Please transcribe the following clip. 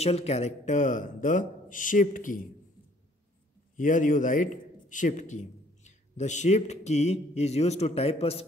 Character, the shift key. Here you write shift key. The shift key is used to type a